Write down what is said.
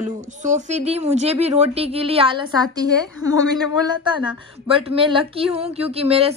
Sophie दी, मुझे भी रोटी के लिए आलस आती है, मम्मी ने बोला था ना, बट मैं लकी हूँ क्योंकि मेरे।